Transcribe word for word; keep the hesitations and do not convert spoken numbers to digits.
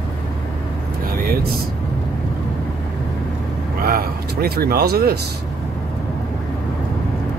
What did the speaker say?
I mean, it's, wow, twenty-three miles of this.